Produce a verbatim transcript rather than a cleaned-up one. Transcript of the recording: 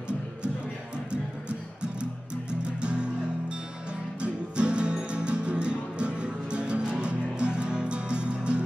Two for him, three for her, and two for me.